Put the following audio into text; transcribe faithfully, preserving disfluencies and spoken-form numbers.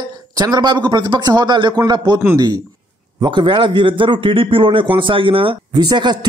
చంద్రబాబుకు ప్రతిపక్ష హోదా లేకుండా పోతుంది. ఒకవేళ వీరిద్దరూ టీడీపీలోనే కొనసాగినా విశాఖ.